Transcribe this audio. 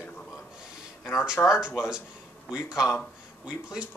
Of Vermont. And our charge was, we come, we please put